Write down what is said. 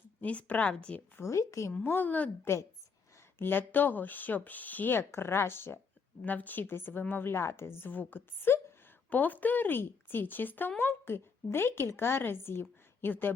І справді великий молодець. Для того, щоб ще краще навчитись вимовляти звук Ц, повтори ці чистомовки декілька разів, і в тебе